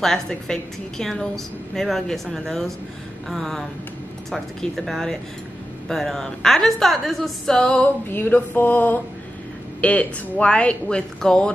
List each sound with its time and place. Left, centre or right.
0.0 s a woman's voice: centre
8.1 s a sound: left
9.8 s speech: centre